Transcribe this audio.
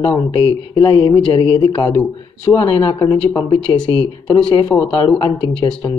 ఉంటే ఇలా ఏమీ జరిగేది కాదు. సో ఆ నైనా అక్కడి నుంచి పంపించేసి తను సేఫ్ అవుతాడు అని థింక్ చేస్తుంది.